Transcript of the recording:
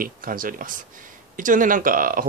感じております。一応ね、なんか